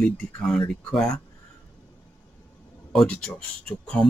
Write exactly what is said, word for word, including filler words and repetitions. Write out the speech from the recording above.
They can require auditors to come.